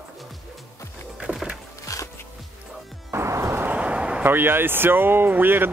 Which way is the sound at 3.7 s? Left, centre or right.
Right.